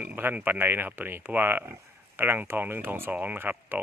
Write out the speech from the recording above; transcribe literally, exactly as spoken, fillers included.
บ่ท่านปานใดนะครับตัวนี้เพราะว่ากำลังทองหนึ่งทองสองนะครับ